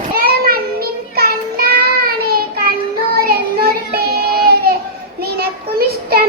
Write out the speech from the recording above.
മണ്ണിൻ കണ്ണാണ് കണ്ണൂർ എന്നൊരു പേര്, നിനക്കും ഇഷ്ടം.